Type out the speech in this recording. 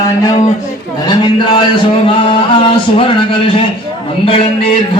ధనమింద్రాయ సోమా సువర్ణ కలశ మంగళం దీర్ఘ.